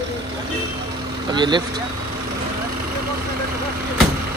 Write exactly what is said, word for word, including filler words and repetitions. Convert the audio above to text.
अब ये लिफ्ट।